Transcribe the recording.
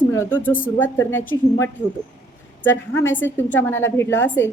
मिळवतो जो सुरुवात करण्याची हिंमत ठेवतो. जर हा मेसेज तुमच्या मनाला भिडला असेल.